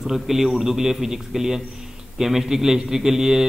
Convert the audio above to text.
संस्कृत के लिए, उर्दू के लिए, फिजिक्स के लिए, केमिस्ट्री के लिए, हिस्ट्री के लिए,